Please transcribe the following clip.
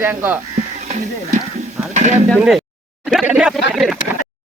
Indi.